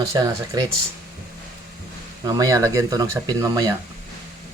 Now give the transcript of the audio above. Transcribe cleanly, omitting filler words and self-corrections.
Siya nasa crates. Mamaya lagyan to ng sapin mamaya.